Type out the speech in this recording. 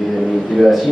Ministerio de Hacienda.